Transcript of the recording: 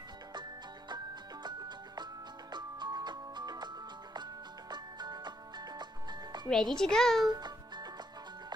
Ready to go!